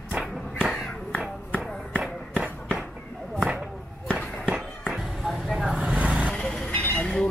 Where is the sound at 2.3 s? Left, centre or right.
Centre.